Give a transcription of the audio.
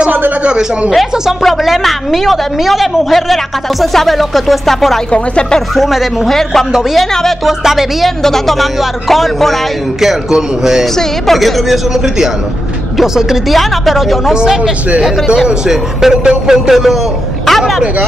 Mal de la cabeza, mujer. Esos son problemas míos, de mujer de la casa. No se sabe lo que tú estás por ahí con ese perfume de mujer. Cuando viene a ver, tú estás bebiendo, estás tomando alcohol por ahí. ¿Qué alcohol, mujer? Sí, porque yo todavía somos cristianos. Yo soy cristiana, pero yo no sé qué entonces, pero usted no. Háblame.